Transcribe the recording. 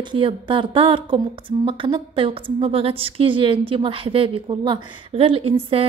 لي الدار داركم، وقت ما قنطي وقت ما باغا تشكي جي عندي مرحبا بك. والله غير الإنسان.